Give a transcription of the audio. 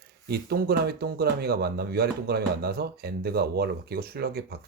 이 동그라미 동그라미가 만나면 위아래 동그라미가 만나서 and가 or로 바뀌고 출력이.